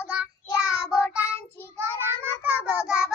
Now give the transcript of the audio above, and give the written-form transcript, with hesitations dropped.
या बोटांची करामत बघा.